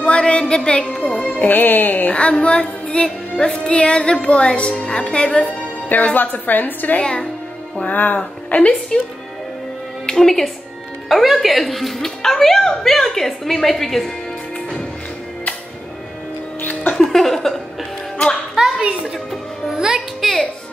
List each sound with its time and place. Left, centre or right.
0.0 s speech: left
1.4 s a woman's voice: left
2.1 s music: left
5.9 s a woman's voice: left
10.0 s speech: centre
16.9 s music: centre
18.1 s music: centre
18.5 s a sound: centre
19.7 s music: centre
20.2 s music: centre